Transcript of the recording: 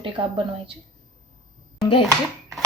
काप बनवायचे घ्यायचे.